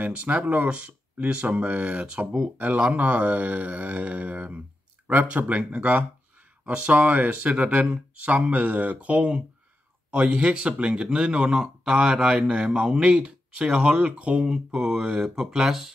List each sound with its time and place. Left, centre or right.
0.0 s speech: right
6.6 s speech: centre
6.9 s speech: right; by 15.9 s centre